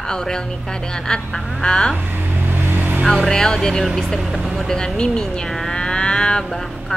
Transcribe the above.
Aurel nikah dengan Atta, Aurel jadi lebih sering ketemu dengan miminya. Bahkan